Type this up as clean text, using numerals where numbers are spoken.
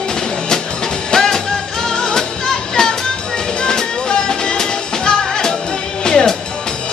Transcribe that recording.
Well, but oh, such a hungry yearning burning inside of me.